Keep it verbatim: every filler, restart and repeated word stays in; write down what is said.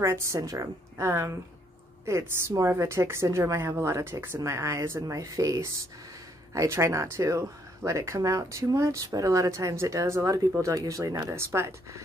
Tourette's syndrome. Um, it's more of a tic syndrome. I have a lot of tics in my eyes and my face. I try not to let it come out too much, but a lot of times it does. A lot of people don't usually notice, but